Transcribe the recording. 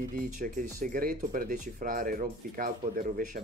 Dice che il segreto per decifrare il rompicapo del rovesciamento.